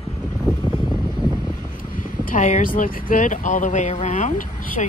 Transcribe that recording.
Tires look good all the way around. Show